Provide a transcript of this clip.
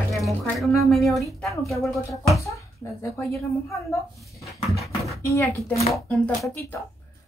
Remojar una media horita, no que hago otra cosa. Las dejo allí remojando. Y aquí tengo un tapetito.